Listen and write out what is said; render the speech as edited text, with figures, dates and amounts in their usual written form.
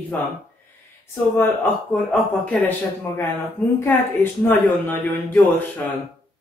Van. Szóval akkor apa keresett magának munkát, és nagyon-nagyon gyorsan.